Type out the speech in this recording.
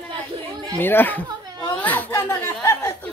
Mira.